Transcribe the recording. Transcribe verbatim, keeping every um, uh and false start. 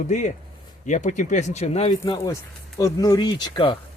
Води. Я потім поясню, що навіть на ось однорічках.